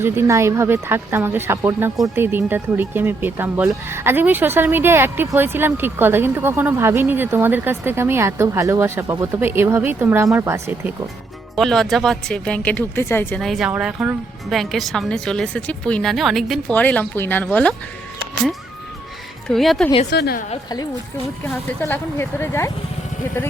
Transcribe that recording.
যদি না এভাবে থাকতে, আমাকে সাপোর্ট না করতে, এই দিনটা থোড়ি কি আমি পেতাম বলো? আজ আমি সোশ্যাল মিডিয়ায় অ্যাক্টিভ হয়েছিলাম ঠিক কথা, কিন্তু কখনো ভাবিনি যে তোমাদের কাছ থেকে আমি এত ভালোবাসা পাবো। তবে এভাবেই তোমরা আমার পাশে থেকো। ও লজ্জা পাচ্ছে, ব্যাংকে ঢুকতে চাইছে না। এই যে আমরা এখন ব্যাংকের সামনে চলে এসেছি পুইনানে। অনেকদিন পর এলাম পুইনান, বলো? হ্যাঁ, তুমি এত হেসো না, আর খালি মুচকে মুচকে হাসছে। চল এখন ভেতরে যাই, ভেতরে।